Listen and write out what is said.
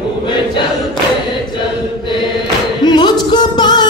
हुए चलते चलते। मुझको।